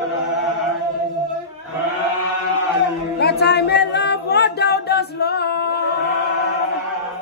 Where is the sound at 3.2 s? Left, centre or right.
Left.